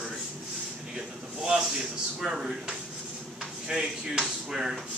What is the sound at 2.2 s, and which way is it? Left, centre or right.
Speech, centre.